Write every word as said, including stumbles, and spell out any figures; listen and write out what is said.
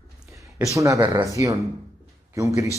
Es una aberración que un cristiano